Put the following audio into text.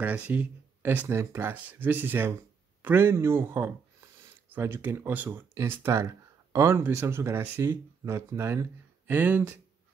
Galaxy S9 Plus. This is a brand new ROM that you can also install on the Samsung Galaxy Note 9 and